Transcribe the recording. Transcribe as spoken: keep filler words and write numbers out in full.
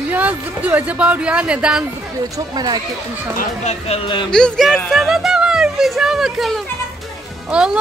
Rüya zıplıyor. Acaba Rüya neden zıplıyor? Çok merak ettim şu an. Al bakalım. Rüzgar sana da varmış. Al bakalım. Allah.